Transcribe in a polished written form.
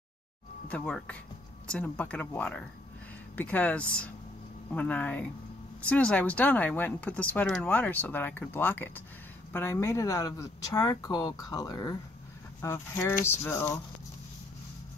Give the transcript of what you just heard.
The work. It's in a bucket of water because as soon as I was done, I went and put the sweater in water so that I could block it. But I made it out of the charcoal color of Harrisville.